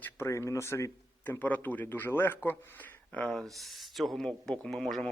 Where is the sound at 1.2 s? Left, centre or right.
Left.